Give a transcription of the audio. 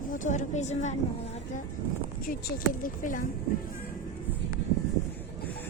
Fotoğrafa izin vermiyorlardı. 2-3 çekildik filan.